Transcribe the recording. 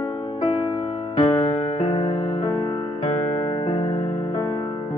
(no speech)